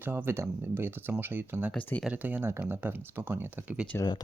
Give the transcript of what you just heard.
To wydam, bo ja to co muszę jutro nagrać z tej ery, to ja nagram na pewno, spokojnie, tak wiecie, że ja to.